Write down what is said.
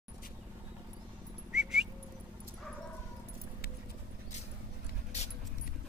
(no speech)